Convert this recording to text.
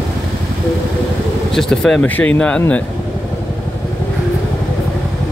Just a fair machine that, isn't it?